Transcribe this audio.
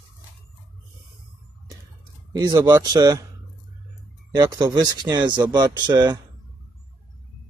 I zobaczę, jak to wyschnie, zobaczę.